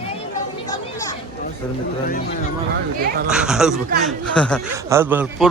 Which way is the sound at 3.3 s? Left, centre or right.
Centre.